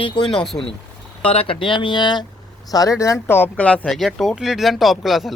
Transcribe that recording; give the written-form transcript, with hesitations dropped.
کوئی 900 نہیں۔ دوبارہ کڈھیاں وی ہے۔ سارے design top class ہیگے آ، totally design top class.